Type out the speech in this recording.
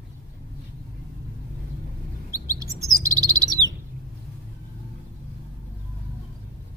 (no speech)